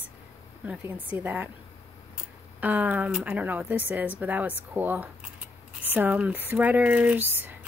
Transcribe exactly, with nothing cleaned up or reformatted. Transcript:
I don't know if you can see that. Um, I don't know what this is, but that was cool. Some threaders.